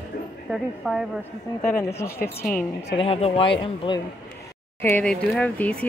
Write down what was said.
35 or something like that, and this is 15. So they have the white and blue. Okay, they do have these